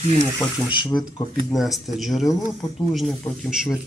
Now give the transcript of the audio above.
Потім швидко піднести джерело потужне, потім швидко.